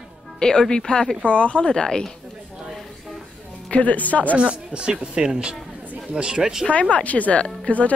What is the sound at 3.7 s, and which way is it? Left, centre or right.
Speech, left.